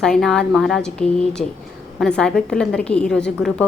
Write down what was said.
సాయినాథ్ మహారాజ్కి జై. మన సాయి భక్తులందరికీ ఈరోజు గురు.